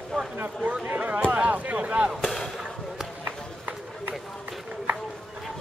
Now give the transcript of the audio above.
Working up work. All right, battle. Battle.